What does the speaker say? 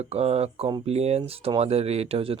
Compliance তোমাদের এটা হচ্ছে।